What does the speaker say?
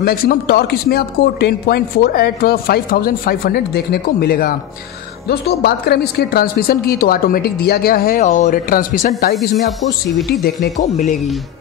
Maximum torque इसमें आपको 10.4 eight 5500 देखने को मिलेगा। दोस्तों बात करें हम इसके ट्रांसमिशन की तो ऑटोमेटिक दिया गया है और ट्रांसमिशन टाइप इसमें आपको CVT देखने को मिलेगी।